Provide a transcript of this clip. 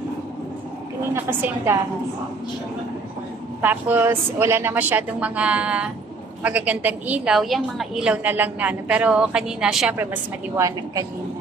Kanina kasi ang dami. Tapos, wala na masyadong mga magagandang ilaw. Yung mga ilaw na lang na ano. Pero kanina, syempre, mas maliwanag kanina.